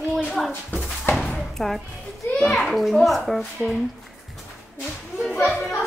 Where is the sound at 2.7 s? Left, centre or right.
Centre.